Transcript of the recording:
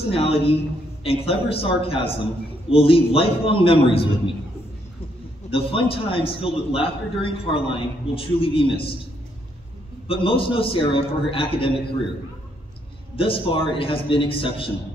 Personality and clever sarcasm will leave lifelong memories with me. The fun times filled with laughter during Carline will truly be missed. But most know Sarah for her academic career. Thus far, it has been exceptional.